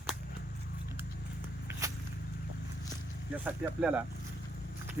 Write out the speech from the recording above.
यासाठी आपल्याला.